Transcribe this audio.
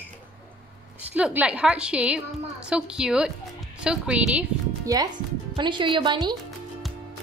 This look like heart shape. So cute. So creative. Yes? Want to show your bunny?